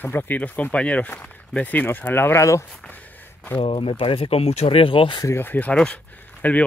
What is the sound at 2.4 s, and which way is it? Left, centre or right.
Speech, left.